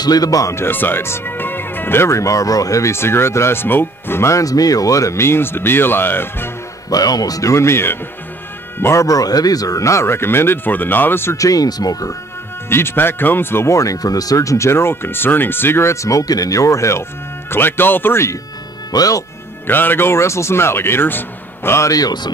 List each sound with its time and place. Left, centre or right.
0.0 s speech: left
0.6 s speech: left
6.9 s speech: left
9.0 s speech: left
11.3 s speech: left
12.6 s speech: left
13.7 s speech: left
17.5 s speech: left
18.9 s speech: left
19.7 s speech: left
21.7 s speech: left